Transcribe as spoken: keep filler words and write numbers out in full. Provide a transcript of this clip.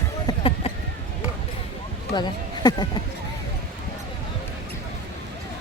बघा.